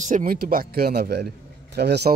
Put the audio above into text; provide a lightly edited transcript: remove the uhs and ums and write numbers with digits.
Ser muito bacana, velho. Atravessar.